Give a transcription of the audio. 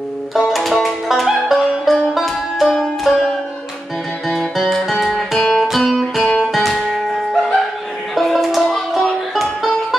(no speech)